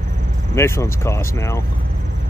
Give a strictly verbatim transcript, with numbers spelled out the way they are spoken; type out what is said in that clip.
Michelin's cost now.